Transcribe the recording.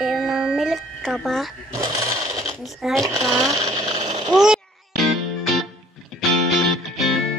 Ng milk ka ba? Star ka?